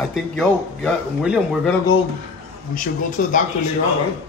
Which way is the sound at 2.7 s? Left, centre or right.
Left.